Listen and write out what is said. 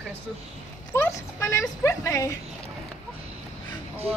Crystal. What? My name is Britney.